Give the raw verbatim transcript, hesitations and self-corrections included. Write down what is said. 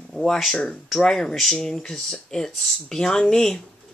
washer dryer machine 'cause it's beyond me.